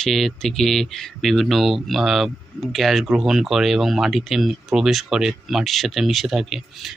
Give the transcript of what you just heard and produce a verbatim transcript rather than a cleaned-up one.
থেকে বিভিন্ন গ্যাস গ্রহণ করে এবং মাটিতে প্রবেশ করে, মাটির সাথে মিশে থাকে।